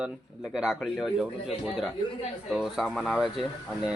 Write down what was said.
એટલે કે રાખડી લેવા જવાનું છે ગોધરા. તો સામાન આવે છે અને.